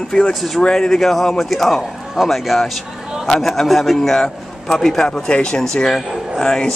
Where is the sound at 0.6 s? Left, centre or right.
Centre.